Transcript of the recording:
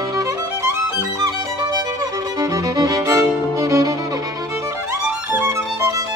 (no speech)